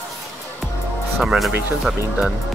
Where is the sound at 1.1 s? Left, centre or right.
Centre.